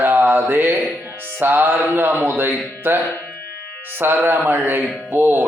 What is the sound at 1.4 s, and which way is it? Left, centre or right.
Music, right.